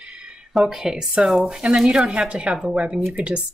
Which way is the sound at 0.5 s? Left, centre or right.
Centre.